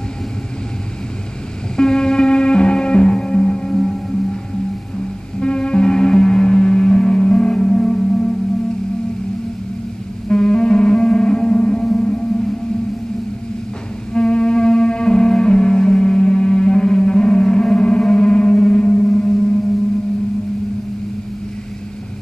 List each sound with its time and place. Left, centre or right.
1.8 s music: centre
5.4 s music: centre
10.2 s music: centre
14.1 s cello: centre